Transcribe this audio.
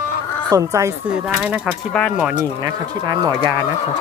สนใจซื้อได้นะครับที่บ้านหมอหนิงนะครับ ที่ร้านหมอยานะครับ